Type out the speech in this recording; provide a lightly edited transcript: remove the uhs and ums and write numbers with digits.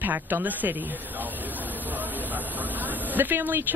Impact on the city. The family.